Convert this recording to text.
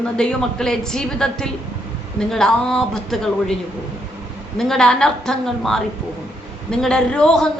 ദൈവമക്കളെ, ജീവിതത്തിൽ നിങ്ങളുടെ ആപത്തുകൾ ഒഴിഞ്ഞു പോകും, നിങ്ങളുടെ അനർത്ഥങ്ങൾ മാറിപ്പോകും, നിങ്ങളുടെ രോഗങ്ങൾ.